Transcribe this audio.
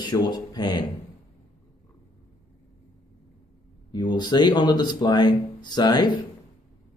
Short pan. You will see on the display Save.